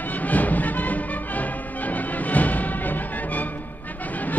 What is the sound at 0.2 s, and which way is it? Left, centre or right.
Music, left.